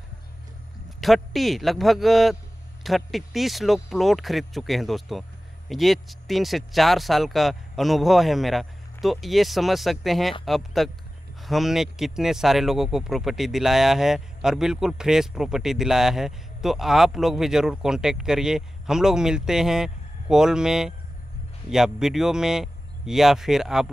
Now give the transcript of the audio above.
लगभग 30 लोग प्लॉट खरीद चुके हैं दोस्तों। ये 3 से 4 साल का अनुभव है मेरा, तो ये समझ सकते हैं अब तक हमने कितने सारे लोगों को प्रॉपर्टी दिलाया है और बिल्कुल फ्रेश प्रॉपर्टी दिलाया है। तो आप लोग भी ज़रूर कांटेक्ट करिए। हम लोग मिलते हैं कॉल में या वीडियो में या फिर आप।